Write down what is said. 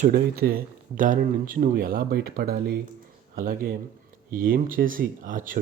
చెడు అయితే దాని నుంచి నువ్వు ఎలా బయటపడాలి, అలాగే ఏం చేసి ఆ చెడు.